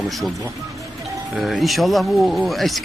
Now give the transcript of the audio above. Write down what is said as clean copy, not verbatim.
Oldu. İnşallah bu eski.